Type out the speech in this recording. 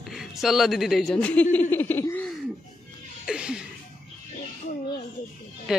ସୋଲ ଦିଦି ଦେଇଛନ୍ତି।